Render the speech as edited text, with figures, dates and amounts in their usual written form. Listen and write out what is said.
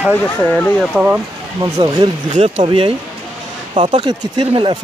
حاجة خيالية طبعا، منظر غير طبيعي. أعتقد كتير من الأفلام.